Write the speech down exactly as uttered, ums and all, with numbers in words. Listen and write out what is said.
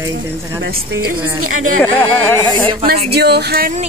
Dan sangat Terus di sini ada uh, Mas Johan.